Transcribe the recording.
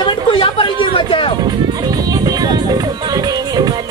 పెట్టుకో వ్యాపారం చేయమచ్చా.